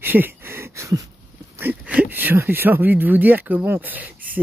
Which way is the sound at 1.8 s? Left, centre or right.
Right.